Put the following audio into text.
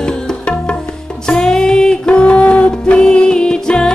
Jai Gopi.